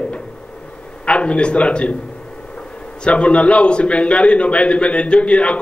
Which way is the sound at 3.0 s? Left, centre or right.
Left.